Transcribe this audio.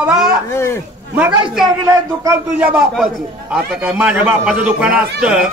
बाबा, मगाच सांगितलंय दुकान तुझ्या बापाचं. आता काय माझ्या बापाचं दुकान असतं.